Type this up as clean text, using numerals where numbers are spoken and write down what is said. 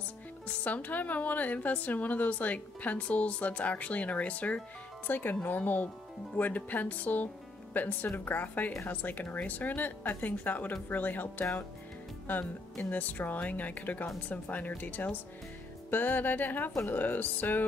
Sometime I want to invest in one of those like pencils that's actually an eraser. It's like a normal wood pencil, but instead of graphite, it has like an eraser in it. I think that would have really helped out in this drawing. I could have gotten some finer details, but I didn't have one of those, so.